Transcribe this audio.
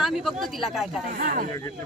आम्ही बघतो तिला काय करायचं.